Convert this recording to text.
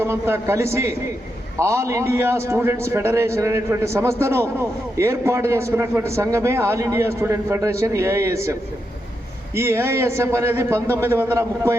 అంతా కలిసి all India students federation అనేటువంటి సంస్థను ఏర్పాటు చేసుకున్నటువంటి సంఘమే all India student federation AISF. ఈ AISF అనేది 1930.